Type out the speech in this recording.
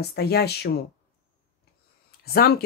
Настоящему. Замки.